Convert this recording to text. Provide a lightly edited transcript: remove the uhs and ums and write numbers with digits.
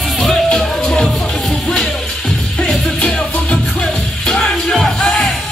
Motherfuckers for real. Here's the tale from the crypt. Bang your head.